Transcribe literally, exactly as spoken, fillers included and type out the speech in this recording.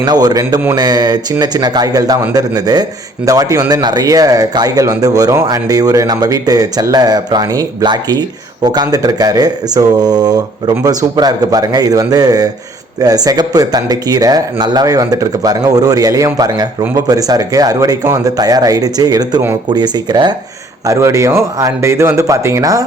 ஒரு ரெண்டு மூணு சின்ன சின்ன காய்கள் தான் வந்து இருந்தது. இந்த வாட்டி வந்து நிறைய காய்கள் வந்து வரும். அண்ட் இவர் நம்ம வீட்டு செல்ல பிராணி பிளாக்கி உக்காந்துட்டு இருக்காரு. ஸோ ரொம்ப சூப்பராக இருக்குது பாருங்க. இது வந்து அஹ், சிகப்பு தண்டு கீரை நல்லாவே வந்துட்டு இருக்கு பாருங்க. ஒரு ஒரு இலையும் பாருங்க, ரொம்ப பெருசாக இருக்கு. அறுவடைக்கும் வந்து தயாராகிடுச்சு, எடுத்துருவோம் கூடிய சீக்கிரம் அறுவடையும். அண்ட் இது வந்து பார்த்தீங்கன்னா.